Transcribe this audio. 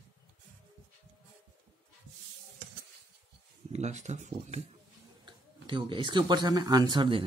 Last था 4, ठीक हो गया। इसके ऊपर से हमें आंसर देना।